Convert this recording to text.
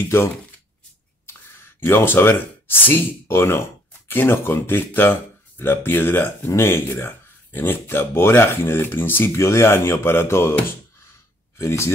Y vamos a ver sí o no. ¿Qué nos contesta la piedra negra en esta vorágine de principio de año para todos? Felicidades.